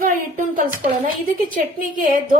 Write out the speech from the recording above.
ಹಿಟ್ಟನ್ನು ಕಲ್ಸ್ಕೊಳ್ಳೋಣ. ಇದಕ್ಕೆ ಚಟ್ನಿಗೆ.